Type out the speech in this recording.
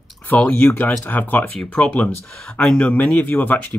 for you guys to have quite a few problems. I know many of you have actually